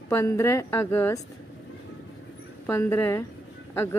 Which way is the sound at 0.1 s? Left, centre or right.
Centre.